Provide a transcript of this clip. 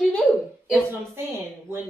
you do? That's what I'm saying. When